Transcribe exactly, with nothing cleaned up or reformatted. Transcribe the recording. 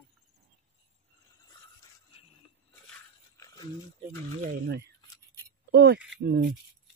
จะหมาใหญ่หน่อย โอ้ยมือ